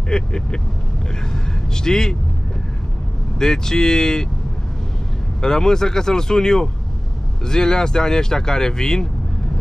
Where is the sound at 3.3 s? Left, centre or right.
Centre.